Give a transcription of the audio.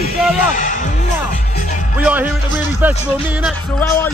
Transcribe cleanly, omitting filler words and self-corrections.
Sarah. We are here at the Weeley Festival. Me and Axel, how are